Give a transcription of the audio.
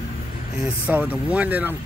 And so the one that I'm